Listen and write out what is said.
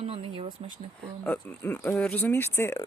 Давно не їла смачних полуниць. Розумієш, це.